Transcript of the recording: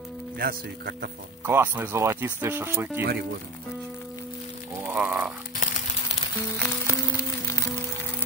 Мясо и картофель. Классные золотистые шашлыки. Смотри, вот он. О.